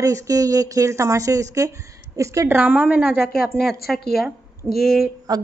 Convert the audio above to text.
इसके ये खेल तमाशे, इसके ड्रामा में ना जाके आपने अच्छा किया। ये।